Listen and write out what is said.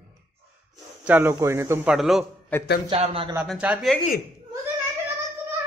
चलो कोई नहीं, तुम पढ़ लो, इतने हम चाय बना के लाते हैं, चाय पिएगी?